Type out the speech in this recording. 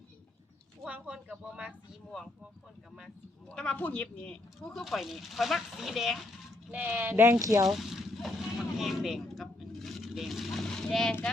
ผู้บางคนก็บ่มักสีม่วงผู้บางคนก็มักสีม่วง แต่ว่าผู้หยิบนี่ผู้คือข่อยนี่ข่อยมักสีแดง แม่น แดงเขียว มักแห้งแดงกับอันแดง แดงกับ